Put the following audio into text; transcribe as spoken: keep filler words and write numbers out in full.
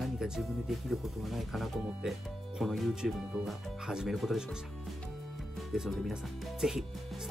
何か自分でできることはないかなと思って、この YouTube の動画始めることにしました。ですので皆さん、ぜひ。